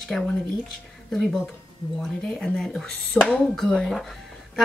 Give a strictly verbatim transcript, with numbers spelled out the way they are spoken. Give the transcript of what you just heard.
Get one of each because we both wanted it, and then it was so good.